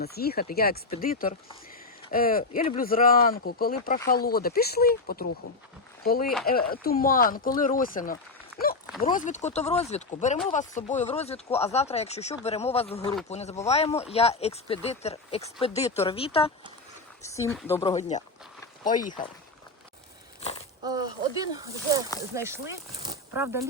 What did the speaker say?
Нас їхати, я експедитор. Я люблю зранку, коли прохолода. Пішли потроху. Коли туман, коли росяно. Ну, в розвідку то в розвідку. Беремо вас з собою в розвідку, а завтра, якщо що, беремо вас в групу. Не забуваємо, я експедитор Віта. Всім доброго дня. Поїхали. Один вже знайшли. Правда,